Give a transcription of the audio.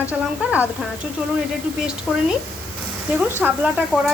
কাঁচা লঙ্কার আধখানা। তো চলুন এটা একটু পেস্ট করে নিই। দেখুন শাপলাটা করা।